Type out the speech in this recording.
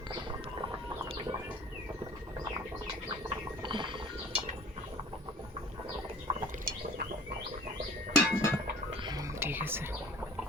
ঠিক আছে।